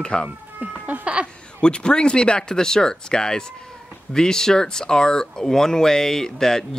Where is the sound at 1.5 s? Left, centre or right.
Centre.